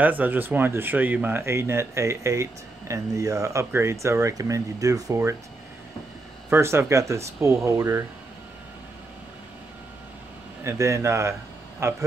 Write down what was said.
Guys, I just wanted to show you my Anet A8 and the upgrades I recommend you do for it. First, I've got the spool holder, and then I put